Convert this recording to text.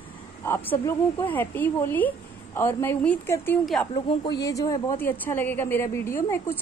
आप सब लोगों को हैप्पी होली। और मैं उम्मीद करती हूँ कि आप लोगों को ये जो है बहुत ही अच्छा लगेगा मेरा वीडियो। मैं कुछ